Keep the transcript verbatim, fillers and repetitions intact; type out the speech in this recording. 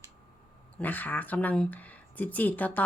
นะคะกำลังจีบจีบต่อ